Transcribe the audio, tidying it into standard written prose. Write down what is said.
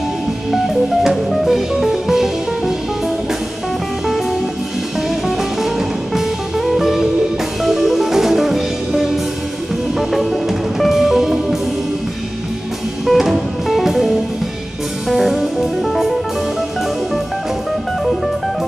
(no speech)